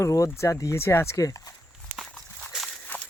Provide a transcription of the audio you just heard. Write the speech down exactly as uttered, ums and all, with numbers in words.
রোদ যা দিয়েছে আজকে।